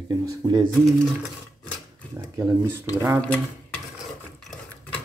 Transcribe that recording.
Aqui a nossa colherzinha, dá aquela misturada.